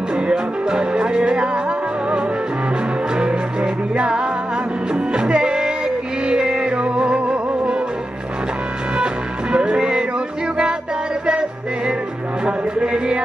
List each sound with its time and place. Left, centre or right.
0.1 s music: centre
3.2 s music: right
8.9 s music: right
12.4 s music: right